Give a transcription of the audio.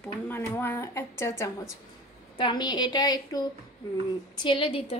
মানে 1 চা চামচ। তো আমি এটা একটু চেলে দিতে।